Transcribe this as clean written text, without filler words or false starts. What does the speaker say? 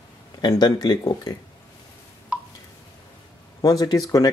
and then click OK. Once it is connected,